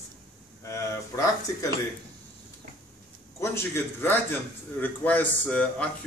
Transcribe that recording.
Practically, conjugate gradient requires